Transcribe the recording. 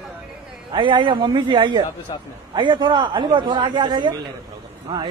आइए आइए मम्मी जी आइए। साथ में। आइए थोड़ा अली भाई, थोड़ा आगे आ जाइए। हाँ।